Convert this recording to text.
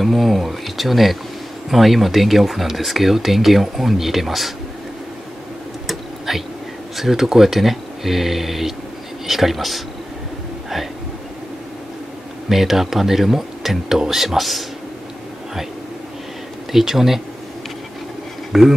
も、一応ね、まあ今電源オフなんですけど、電源をオンに入れます。はい。するとこうやってね、光ります。はい。メーターパネルも点灯します。はい。で、一応ね、ルー